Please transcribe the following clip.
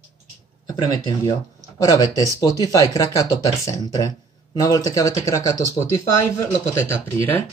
E premete invio. Ora avete Spotify craccato per sempre. Una volta che avete craccato Spotify lo potete aprire.